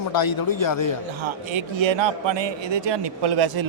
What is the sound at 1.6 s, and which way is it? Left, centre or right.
A man's voice, right.